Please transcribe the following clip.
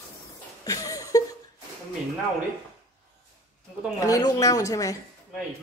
มันเหม็นเน่าดิ มันก็ต้อง อันนี้ลูกเน่าใช่ไหม ไม่